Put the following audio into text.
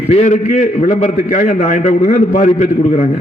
பேருக்கு விளம்பரத்துக்காக அந்த 1000 ரூபாய் கொடுக்குறாங்க, அது பாதி பேருக்கு கொடுக்குறாங்க.